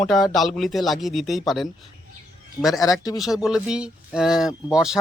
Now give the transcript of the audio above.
মোটা ডালগুলিতে লাগিয়ে দিতেই পারেন। এবার আর একটি বিষয় বলে দিই, বর্ষা।